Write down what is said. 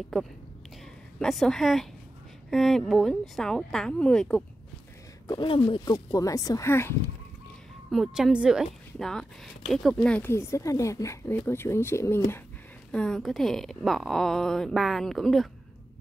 Cục. Mã số 2, 2, 4, 6, 8, 10 cục. Cũng là 10 cục của mã số 2. 150. Đó, cái cục này thì rất là đẹp này, với cô chú anh chị mình có thể bỏ bàn cũng được.